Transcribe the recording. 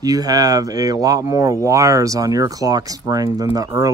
You have a lot more wires on your clock spring than the